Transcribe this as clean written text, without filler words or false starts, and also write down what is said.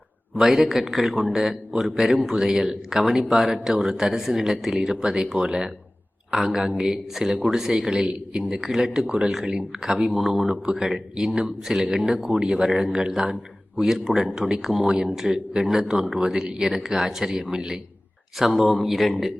வைரக்கற்கள் கொண்ட ஒரு பெரும் புதையல் கவனிப்பாரற்ற ஒரு தரிசு நிலத்தில் இருப்பதைப் போல ஆங்காங்கே சில குடிசைகளில் இந்த கிழட்டு குரல்களின் கவி முணுமுணுப்புகள் இன்னும் சில எண்ணக்கூடிய வருடங்கள்தான் உயிர்ப்புடன் துடிக்குமோ என்று எண்ணத் தோன்றுவதில் எனக்கு ஆச்சரியமில்லை. சம்பவம் 2.